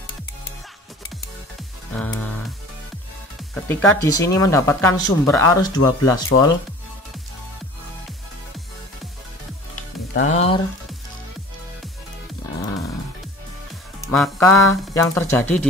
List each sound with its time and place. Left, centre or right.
3.6 s speech: centre
10.1 s speech: left
14.0 s speech: centre